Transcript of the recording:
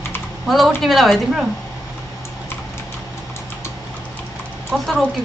मलाई उठ्ने बेला भयो तिम्रो? कस्तो रोकेको?